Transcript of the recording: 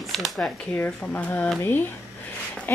This is back here for my hubby.